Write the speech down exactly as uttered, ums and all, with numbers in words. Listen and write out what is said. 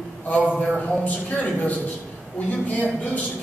of their home security business. Well, you can't do security.